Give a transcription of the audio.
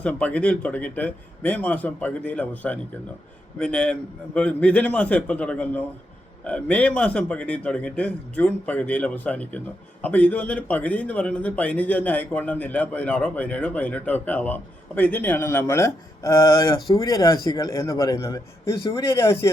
പകുതിയിൽ തുടങ്ങിയിട്ട് മെയ് മാസം പകുതിയിൽ അവസാനിക്കുന്നു. പിന്നെ മിഥുന മാസം എപ്പോൾ തുടങ്ങുന്നു? മെയ് മാസം പകുതിയിൽ തുടങ്ങിയിട്ട് ജൂൺ പകുതിയിൽ അവസാനിക്കുന്നു. അപ്പോൾ ഇത് വന്നിട്ട് പകുതി എന്ന് പറയുന്നത് 15 തന്നെ ആയിക്കൊള്ളണമെന്നില്ല, 16ഓ 17ഓ 18ഓ ഒക്കെ ആവാം. അപ്പോൾ ഇതിനെയാണ് നമ്മൾ സൂര്യരാശികൾ എന്ന് പറയുന്നത്. ഈ സൂര്യരാശി.